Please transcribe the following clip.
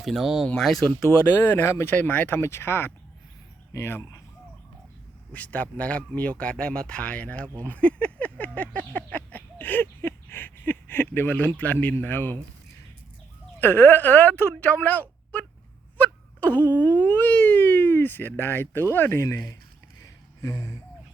พี่น้องหมายส่วนตัวเด้อนะครับ ไม่ใช่หมายธรรมชาติ นี่ครับ อุสตับนะครับ มีโอกาสได้มาถ่ายนะครับผม เดี๋ยวมาลุ้นปลานินนะครับผม เออเออทุนจมแล้วปึ๊ดปึ๊ดโอ้ยเสียดายตัวนี่นี่ เออ